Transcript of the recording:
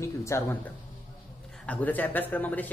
विचारवंत. अगोदरच्या अभ्यासक्रमामध्ये.